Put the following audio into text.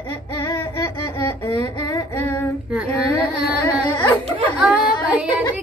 Oh,